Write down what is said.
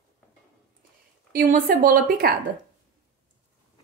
E uma cebola picada.